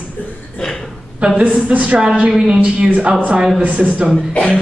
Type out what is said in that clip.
But this is the strategy we need to use outside of the system. And if